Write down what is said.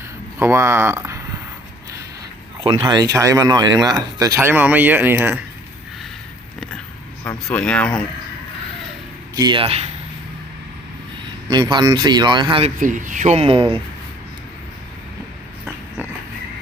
เพราะว่า คนไทยใช้มาหน่อยนึงละแต่ใช้มาไม่เยอะนี่ฮะ ความสวยงามของ เกียร์ 1,454 ชั่วโมง